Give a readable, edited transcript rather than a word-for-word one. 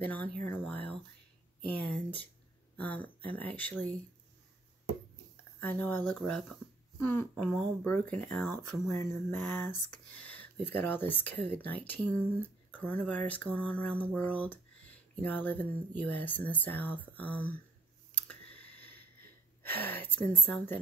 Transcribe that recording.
Been on here in a while, and I'm actually, I know I look rough. I'm all broken out from wearing the mask. We've got all this COVID-19 coronavirus going on around the world. You know, I live in the U.S. in the South. It's been something.